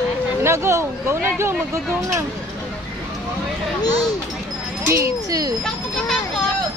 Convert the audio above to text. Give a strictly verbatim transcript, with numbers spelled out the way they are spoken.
Na, go. Go na, Joe. Mag-go na. Three, two.